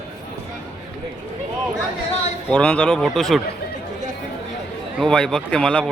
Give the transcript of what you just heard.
पोरांना चालू फोटोशूट. हो भाई, बघते मला.